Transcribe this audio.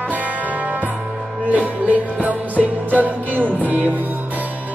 歷歷暗聲真嬌豔。